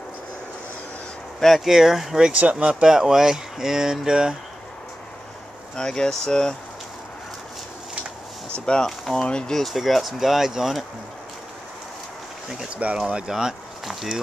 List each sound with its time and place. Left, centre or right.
1.4 s speech: centre
1.7 s speech: centre
2.3 s speech: right
5.8 s speech: centre
8.5 s speech: centre
9.7 s speech: centre
12.4 s speech: centre